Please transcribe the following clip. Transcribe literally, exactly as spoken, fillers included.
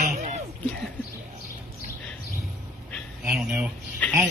I don't know. I.